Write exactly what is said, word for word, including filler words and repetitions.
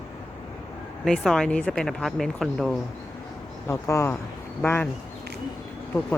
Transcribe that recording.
ในซอยนี้จะเป็นอพาร์ตเมนต์คอนโด แล้วก็บ้าน ผู้คน